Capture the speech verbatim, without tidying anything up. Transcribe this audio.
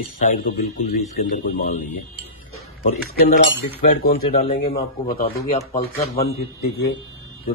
इस साइड तो बिल्कुल भी इसके अंदर कोई माल नहीं है। और इसके अंदर आप डिस्क पैड कौन से डालेंगे मैं आपको बता दूं कि आप Pulsar one fifty के जो।